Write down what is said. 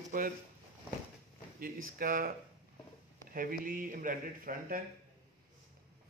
ऊपर ये इसका heavily embroidered front है।